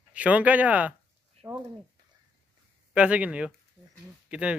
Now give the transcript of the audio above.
شوق ہے یا؟ شوق نہیں۔ پیسے کنے ہو؟ کتنے؟